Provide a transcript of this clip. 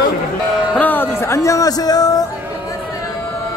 하나, 둘, 셋. 안녕하세요.